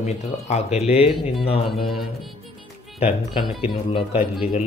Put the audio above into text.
Metre അകലെ നിന്നാണ് ton കണക്കിനുള്ള കല്ലുകൾ.